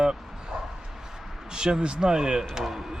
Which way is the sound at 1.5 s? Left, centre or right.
Right.